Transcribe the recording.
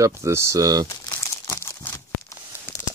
Up this.